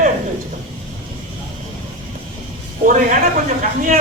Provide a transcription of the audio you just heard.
எடுத்து வச்சுக்கணும். ஒரு எடை கொஞ்சம் கம்மியா.